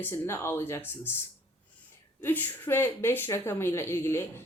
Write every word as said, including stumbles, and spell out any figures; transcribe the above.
De alacaksınız. üç ve beş rakamıyla ilgili.